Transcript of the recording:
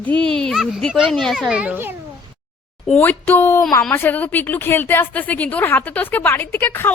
বুদ্ধি করে নিয়ে আসা হলো। ওই তো মামার সাথে তো পিকলু খেলতে আসতেছে, কিন্তু ওর হাতে তো আজকে বাড়ির থেকে খাওয়া।